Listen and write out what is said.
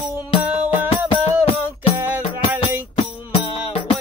Wa barakat alaikuma.